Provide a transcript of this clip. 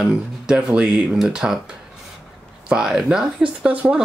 Definitely in the top 5. No, I think it's the best one.